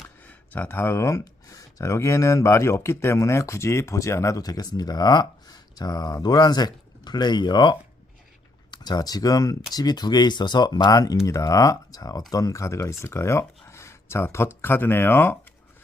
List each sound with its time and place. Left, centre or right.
0.2 s speech: centre; by 9.6 s left
9.7 s speech: left